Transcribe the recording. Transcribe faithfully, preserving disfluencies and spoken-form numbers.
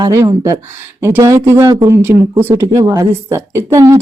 ఉంటారు. నిజాయితీగా గురించి ముక్కుసూటిగా వాదిస్తారు. ఇతరులను.